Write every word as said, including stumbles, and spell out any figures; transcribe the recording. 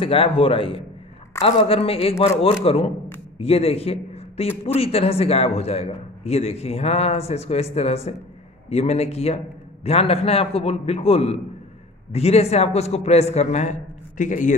गायब हो रहा है ये। अब अगर मैं एक बार और करूं, ये देखिए, तो ये पूरी तरह से गायब हो जाएगा। ये देखिए यहाँ से इसको इस तरह से ये मैंने किया। ध्यान रखना है आपको, बिल्कुल धीरे से आपको इसको प्रेस करना है, ठीक है। ये।